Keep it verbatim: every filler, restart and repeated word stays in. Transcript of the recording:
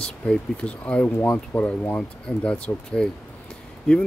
Because I want what I want, and that's okay. Even